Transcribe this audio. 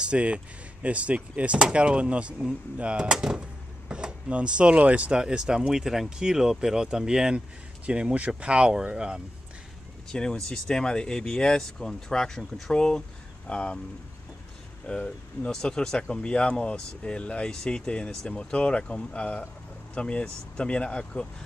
Este carro no solo está muy tranquilo, pero también tiene mucho power. Tiene un sistema de ABS con traction control. Nosotros cambiamos el aceite en este motor. También.